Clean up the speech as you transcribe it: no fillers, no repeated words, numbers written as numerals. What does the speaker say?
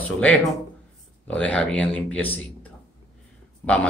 Azulejo, lo deja bien limpiecito. Vamos.